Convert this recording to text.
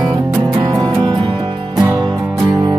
(no speech)